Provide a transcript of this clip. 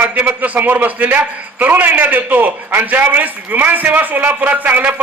माध्यमातून समोर बसलेल्या तरुणांना देतो. आणि ज्यावेळेस विमानसेवा सोलापुरात चांगल्या